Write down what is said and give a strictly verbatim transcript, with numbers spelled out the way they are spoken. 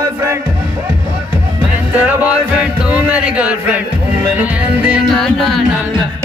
मैं तेरा बॉयफ्रेंड, तू मेरी गर्लफ्रेंड। मैनू कहंदी ना ना ना ना।